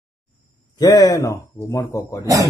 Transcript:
ကဲနီၤ ဂီၤမီၢ်တကိးကိးဒံ